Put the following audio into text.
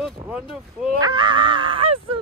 Wonderful. Ah, so.